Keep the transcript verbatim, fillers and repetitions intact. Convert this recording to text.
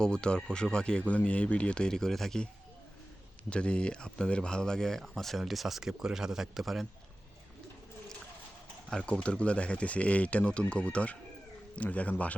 কবুতর, পশু পাখি এগুলো নিয়েই ভিডিও তৈরি করে থাকি। যদি আপনাদের ভালো লাগে আমার চ্যানেলটি সাবস্ক্রাইব করে সাথে থাকতে পারেন। আর কবুতরগুলো দেখাইতেছি, এইটা নতুন কবুতর, এখন বাসা।